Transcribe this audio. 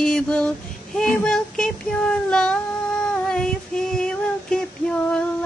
He will keep your life. He will keep your